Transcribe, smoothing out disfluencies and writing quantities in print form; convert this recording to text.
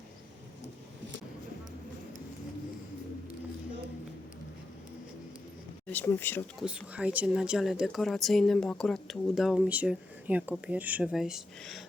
Jesteśmy w środku, słuchajcie, na dziale dekoracyjnym, bo akurat tu udało mi się jako pierwszy wejść.